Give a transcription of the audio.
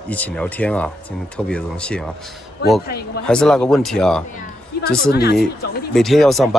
一起聊天啊，今天特别荣幸啊。我还是那个问题啊，就是你每天要上班。